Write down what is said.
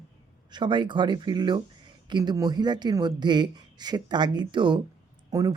সবাই ঘরে ফিরল, কিন্তু মহিলাটির মধ্যে সে তাগিদও অনুভব।